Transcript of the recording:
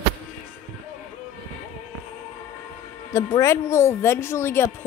The bread will eventually get